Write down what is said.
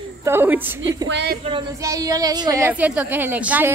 Touch. Ni puede pronunciar y yo le digo, ya siento que se le cae.